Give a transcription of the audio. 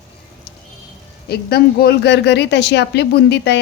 एकदम गोल गरगरीत अशी आपली बुंदी तयार.